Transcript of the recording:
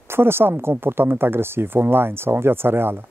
Fără să am comportament agresiv online sau în viața reală.